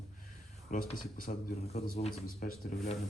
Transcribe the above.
Розписі посади двірника дозволить забезпечити регулярне.